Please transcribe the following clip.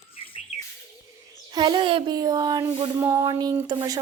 Hello everyone, good morning. তোমরা।